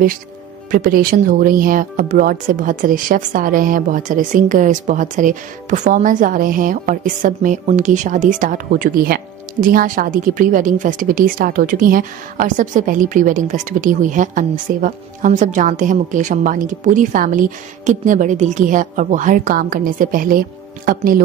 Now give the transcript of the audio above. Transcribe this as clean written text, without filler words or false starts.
Preparations हो रही हैं। अब्रॉड से बहुत सारे शेफ्स आ रहे हैं, बहुत सारे सिंगर्स, बहुत सारे परफॉर्मर्स आ रहे हैं और इस सब में उनकी शादी स्टार्ट हो चुकी है। जी हाँ, शादी की pre wedding festivity start हो चुकी हैं और सबसे पहली pre wedding festivity हुई है अन्न सेवा। हम सब जानते हैं मुकेश अंबानी की पूरी फैमिली कितने बड़े दिल की है और वो हर काम करने से पहले अपने।